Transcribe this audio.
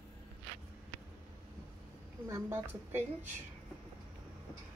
Remember to pinch.